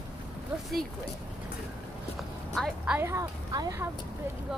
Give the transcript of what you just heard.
The secret. I have been.